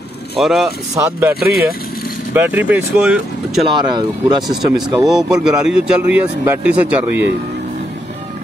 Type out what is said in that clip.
और साथ बैटरी है, बैटरी पे इसको चला रहा है पूरा सिस्टम इसका। वो ऊपर गरारी जो चल रही है बैटरी से चल रही है।